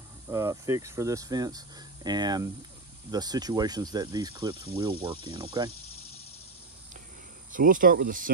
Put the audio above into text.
fix for this fence and the situations that these clips will work in, okay? So we'll start with the